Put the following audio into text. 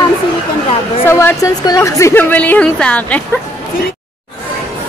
Silicone rubber. Sa Watsons ko lang kasi nabili yung sa akin.